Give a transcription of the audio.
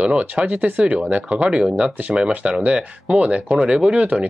のチャージ手数料がね、かかるようになってしまいましたので、もうね、このレボリュートに